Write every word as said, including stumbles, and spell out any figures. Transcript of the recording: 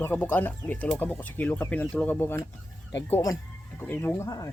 Duha ka buok ana, di tulo ka buok sa kilo kapin ang tulo ka buok ana. Dagko man. Dagko kay bunga.